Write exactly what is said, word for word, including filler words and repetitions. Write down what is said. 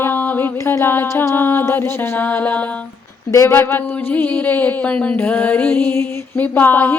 विठ्ठलाच्या दर्शनाला. देवा तुझी रे पंढरी मी पाही.